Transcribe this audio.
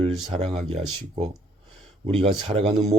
사랑하게 하시고 우리가 살아가는